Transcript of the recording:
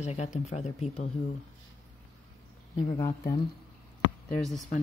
I got them for other people who never got them. There's the sponge.